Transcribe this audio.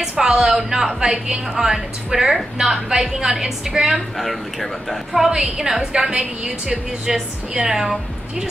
Follow Not Viking on Twitter, Not Viking on Instagram. I don't really care about that. Probably, you know, he's got to make a YouTube. He's just, you know, he just